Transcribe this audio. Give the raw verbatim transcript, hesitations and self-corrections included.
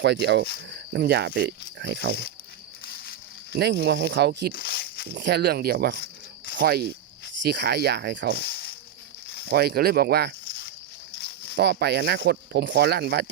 ข้อยสิเอาน้ำยาไปให้เขา ในหัวของเขาคิดแค่เรื่องเดียวว่า ข้อยสิขายยาให้เขา ข้อยก็เลยบอกว่า ต่อไปอนาคตผมขอลั่นวา